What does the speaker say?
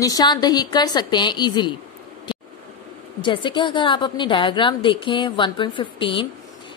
निशानदही कर सकते हैं इजीली। जैसे कि अगर आप अपनी डायग्राम देखें 1.15।